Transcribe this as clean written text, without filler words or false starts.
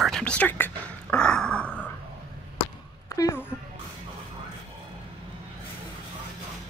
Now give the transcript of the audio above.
Time to strike. Come here.